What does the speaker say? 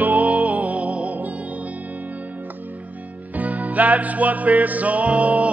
Lord. That's what this all.